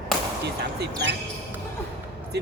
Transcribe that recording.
ขีด30นะ